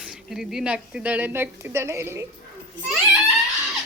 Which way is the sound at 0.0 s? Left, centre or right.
Centre.